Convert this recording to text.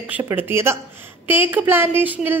രക്ഷപ്പെടുത്തിയത്. തേക്ക് പ്ലാന്റേഷനിൽ.